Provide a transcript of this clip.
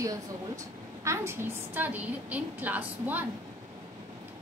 Years old and he studied in class 1.